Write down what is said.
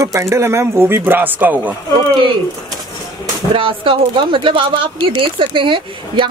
जो पेंडल है मैम वो भी ब्रास का होगा। ओके, ब्रास का होगा। मतलब अब आप ये देख सकते हैं यहाँ।